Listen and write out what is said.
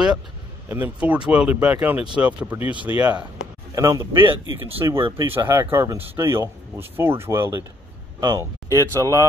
And then forge welded back on itself to produce the eye. And on the bit, you can see where a piece of high carbon steel was forge welded on. It's a lot.